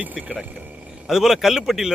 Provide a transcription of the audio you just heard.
கிடக்கிறது. அதுபோல கல்லுப்பட்டியில்.